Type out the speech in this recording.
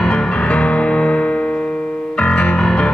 (no speech)